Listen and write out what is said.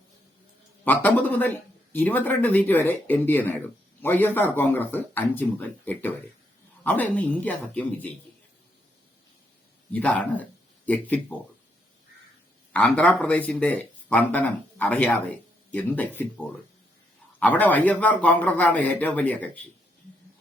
19 മുതൽ 22 സീറ്റ് വരെ NDA നേടും. YSR Congress 5 മുതൽ 8 വരെ. അവിടെ നിന്ന് ഇന്ത്യ സഖ്യം വിജയിക്കില്ല. ഇതാണ് എക്സിറ്റ് പോൾ. ആന്ധ്രാപ്രദേശിന്റെ സ്പന്ദനം അറിയാതെ എന്ത് എക്സിറ്റ് പോള്? അവിടെ YSR Congress ആണ് ഏറ്റവും വലിയ കക്ഷി.